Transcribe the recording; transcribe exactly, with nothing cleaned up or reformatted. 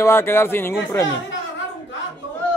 Va a quedar sin ningún premio.